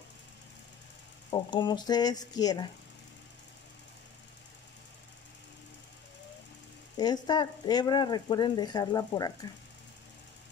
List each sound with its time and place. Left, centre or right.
1.3 s speech: centre
7.0 s speech: centre